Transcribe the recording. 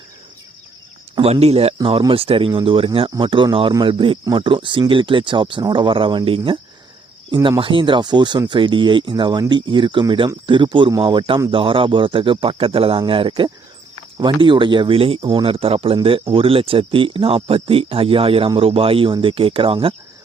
வண்டியில் normal steering வந்து வருங்க மற்றும் நார்மல் பிரேக் மற்றும் சிங்கிள் கிளச் ஆப்ஷனோட வர்ற வண்டிங்க. இந்த மஹேந்திரா 475 DI இந்த வண்டி இருக்கும் இடம் திருப்பூர் மாவட்டம் தாராபுரத்துக்கு பக்கத்தில் தாங்க இருக்குது. வண்டியுடைய விலை ஓனர் தரப்புலேருந்து 1,45,000 ரூபாய் வந்து கேட்குறாங்க.